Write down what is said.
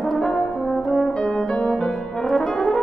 (no speech)